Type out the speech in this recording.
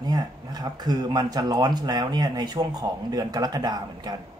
เนี่ยนะครับคือมันจะ launch แล้วเนี่ยในช่วงของเดือนกรกฎาเหมือนกัน